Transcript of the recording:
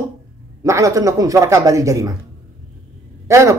معناته انكم شركاء بهذه الجريمة. أنا.